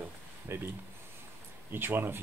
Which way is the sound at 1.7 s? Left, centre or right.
Right.